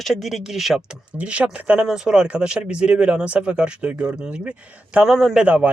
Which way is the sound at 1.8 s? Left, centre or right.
Centre.